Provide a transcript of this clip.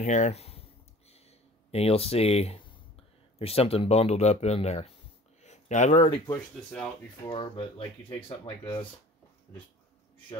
Here, and you'll see there's something bundled up in there. Now, I've already pushed this out before, but like you take something like this and just shove.